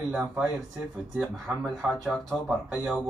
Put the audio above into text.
Fire Safety, Maxamed Xaaji Octobar, ayaa ugu.